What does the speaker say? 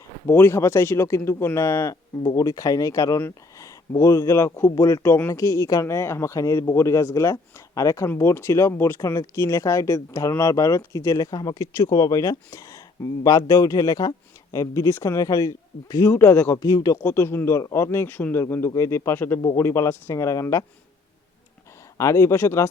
বগরি খাবার চাইছিল, কিন্তু না বগরি খাই নাই, কারণ বগরিগুলা খুব বলে টক নাকি, এই কারণে আমার খাইনি এই বগরি গাছগুলা। আর একখান বোর্ড ছিল, বোর্ডখানে কি লেখা এটা ধারণার বাইরে, কি যে লেখা আমার কিচ্ছু খবর পাই না, বাদ দেওয়া উঠে লেখা। ব্রিজখানের খালি ভিউটা দেখো, ভিউটা কত সুন্দর, অনেক সুন্দর কিন্তু। এই যে পাশে বগরি পালাচ্ছে সিঙ্গারা গানটা, আর এই পাশে।